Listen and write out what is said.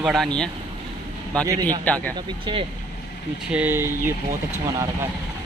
बड़ा नहीं है, बाकी ठीक ठाक है। पीछे ये बहुत अच्छा बना रखा है।